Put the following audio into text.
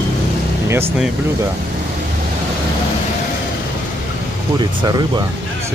Местные блюда. Курица, рыба.